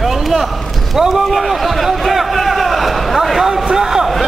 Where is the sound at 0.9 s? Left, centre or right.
Centre.